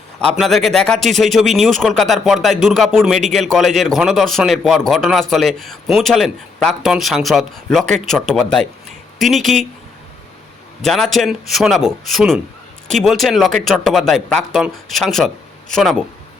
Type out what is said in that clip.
আপনাদেরকে দেখাচ্ছি সেই ছবি নিউজ কলকাতার পর্দায়। দুর্গাপুর মেডিকেল কলেজের গণধর্ষণের পর ঘটনাস্থলে পৌঁছালেন প্রাক্তন সাংসদ লকেট চট্টোপাধ্যায়। তিনি কি জানাচ্ছেন শোনাবো, শুনুন কি বলছেন লকেট চট্টোপাধ্যায়, প্রাক্তন সাংসদ, শোনাবো।